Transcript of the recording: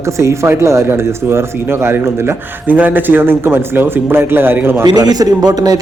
Safe ആയിട്ടുള്ള കാര്യമാണ്. Just വേറെ സീനോ കാര്യങ്ങളൊന്നുമില്ല. നിങ്ങൾ തന്നെ ചെയ്താൽ നിങ്ങൾക്ക് മനസ്സിലാവും. സിമ്പിൾ ആയിട്ടുള്ള കാര്യങ്ങൾ മാത്രം. പിന്നെ ഈ ഒരു ഇമ്പോർട്ടന്റ്.